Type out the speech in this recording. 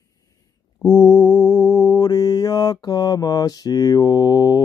우리 약하마시오.